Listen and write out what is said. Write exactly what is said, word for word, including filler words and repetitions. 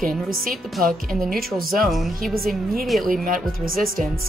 Received the puck in the neutral zone, he was immediately met with resistance.